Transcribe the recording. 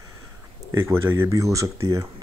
एक वजह यह भी हो सकती है।